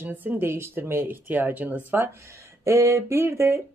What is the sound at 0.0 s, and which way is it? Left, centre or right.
Speech, right.